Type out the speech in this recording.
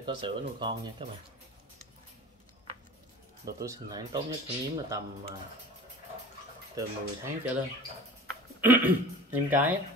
Có sữa nuôi con nha các bạn. Độ tuổi sinh sản tốt nhất của nhím là tầm từ 10 tháng trở lên. Nhím cái.